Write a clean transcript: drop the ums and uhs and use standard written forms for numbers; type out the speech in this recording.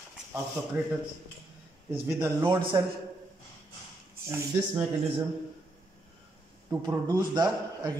Of the apparatus is with the load cell and this mechanism to produce the.